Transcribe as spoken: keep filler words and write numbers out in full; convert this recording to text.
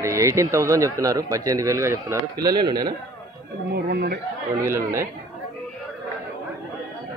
Eighteen thousand చెప్తున్నారు, పద్దెనిమిది వేలుగా చెప్తున్నారు. పిల్లలు ఉన్నాయా? రెండు రెండు వేలు ఉన్నాయి.